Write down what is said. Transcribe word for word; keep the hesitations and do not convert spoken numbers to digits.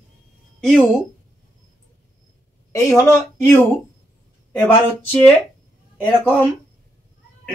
You, এই হলো you. এবার হচ্ছে এরকম।